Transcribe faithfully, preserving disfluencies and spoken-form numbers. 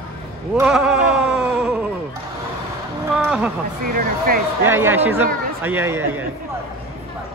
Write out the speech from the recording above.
Whoa! Whoa! I see it in her face. Yeah, yeah, she's a. Oh, yeah, yeah, yeah.